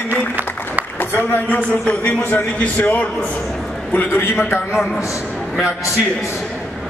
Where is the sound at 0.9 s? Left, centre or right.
Left.